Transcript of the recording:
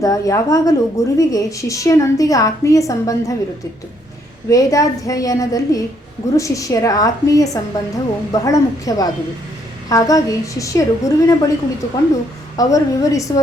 ಯಾವಾಗಲೂ ಗುರುವಿಗೆ ಶಿಷ್ಯನೊಂದಿಗೆ ಆತ್ಮೀಯ ಸಂಬಂಧವಿರುತ್ತಿತ್ತು. ವೇದಾಧ್ಯಯನದಲ್ಲಿ ಗುರು ಶಿಷ್ಯರ ಆತ್ಮೀಯ ಸಂಬಂಧವು ಬಹಳ ಮುಖ್ಯವಾದುದು. ಹಾಗಾಗಿ ಶಿಷ್ಯರು ಗುರುವಿನ ಬಳಿ ಕುಳಿತುಕೊಂಡು ಅವರು ವಿವರಿಸುವ.